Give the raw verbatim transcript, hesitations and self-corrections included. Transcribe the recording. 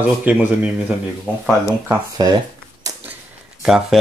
Fazer o que, meus amigos, meus amigos? Vamos fazer um café. Café.